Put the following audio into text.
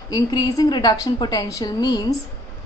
Increasing reduction potential means